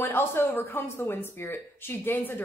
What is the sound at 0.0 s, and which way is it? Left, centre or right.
A woman's voice, left.